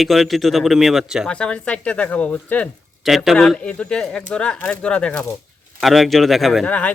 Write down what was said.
এই কোয়ালিটি তোতাপুরি মেয়ে বাচ্চা। পাশাপাশি চারটে দেখাবো, বুঝছেন? চারটা। এই দুটো এক জোড়া, আরেক জোড়া দেখাবো। আরো এক জোড়া দেখাবেন। যারা হাই।